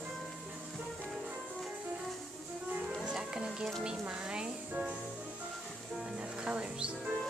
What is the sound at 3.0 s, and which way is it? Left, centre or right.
Music, centre.